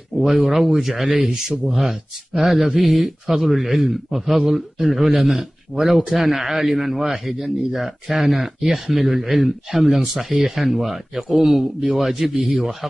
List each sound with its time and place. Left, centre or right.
0.2 s a man's voice: centre
4.4 s speech: centre
4.8 s a man's voice: centre